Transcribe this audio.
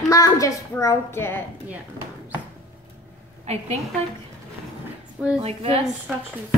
Mom just broke it. Yeah, Mom's. I think like this. Instructions.